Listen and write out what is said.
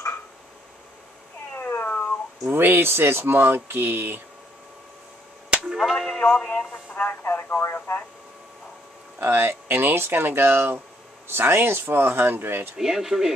Ew. Rhesus monkey. I'm going to give you all the answers to that category, okay? Alright, and he's going to go Science 400. The answer is.